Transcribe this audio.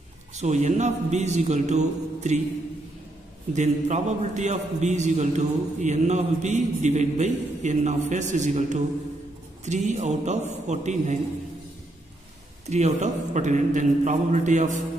So n of B is equal to 3. Then probability of B is equal to n of B divided by n of S is equal to 3 out of 49. 3 out of 49. Then probability of